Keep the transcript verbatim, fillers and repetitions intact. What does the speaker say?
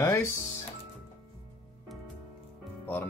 Nice. Bottom.